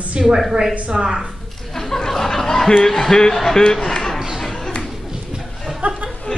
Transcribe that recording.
See what breaks off.